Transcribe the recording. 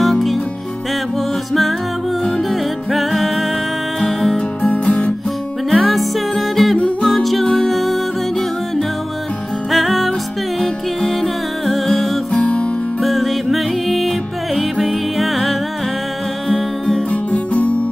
Talking, that was my wounded pride. When I said I didn't want your love and you were no one I was thinking of. Believe me, baby, I lied.